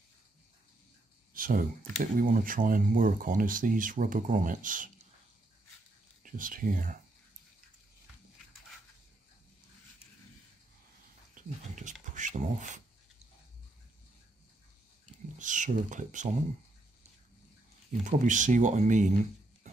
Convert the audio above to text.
So the bit we want to try and work on is these rubber grommets just here. If I just push them off, circlips on them. You can probably see what I mean.